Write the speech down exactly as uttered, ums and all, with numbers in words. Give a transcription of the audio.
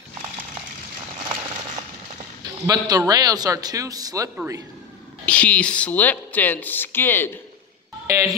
But the rails are too slippery. He slipped and skid, and